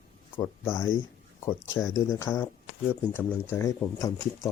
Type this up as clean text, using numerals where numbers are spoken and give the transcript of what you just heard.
กดไลค์กดแชร์ด้วยนะครับ เพื่อเป็นกำลังใจให้ผมทำคลิปต่อ